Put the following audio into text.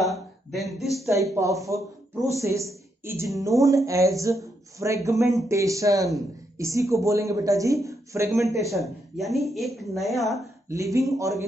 Then this type of process is known as fragmentation. इसी को बोलेंगे बेटा जी फ्रेगमेंटेशन, यानी एक नया लिविंग।